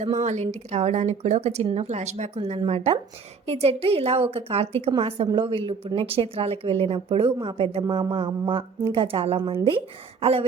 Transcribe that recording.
పెద్దమ్మ వాళ్ళ ఇంటికి రావడానికి కూడా ఒక చిన్న ఫ్లాష్ బ్యాక్ ఉందన్నమాట. ఈ చెట్టు ఇలా ఒక కార్తీక మాసంలో వీళ్ళు పుణ్యక్షేత్రాలకు వెళ్ళినప్పుడు మా పెద్దమ్మ, మా అమ్మ ఇంకా చాలామంది అలా.